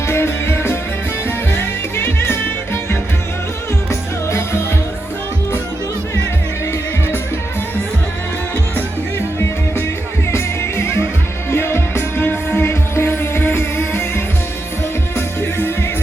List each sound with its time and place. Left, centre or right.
0.1 s music: left
3.8 s music: left
8.7 s music: left
15.1 s music: left